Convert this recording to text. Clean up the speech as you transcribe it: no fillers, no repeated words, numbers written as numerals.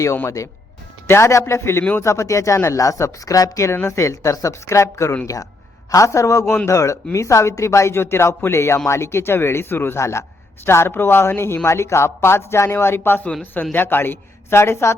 व्हिडिओमध्ये. त्याआधी आपल्या फिल्मी उचापत या चॅनलला सबस्क्राईब केलं नसेल तर सबस्क्राईब करून घ्या. हा सर्व गोंधळ मी सावित्रीबाई ज्योतिराव फुले या मालिकेच्या वेळी सुरू झाला. स्टार प्रवाहने ही मालिका 5 जानेवारीपासून संध्याकाळी 7:30.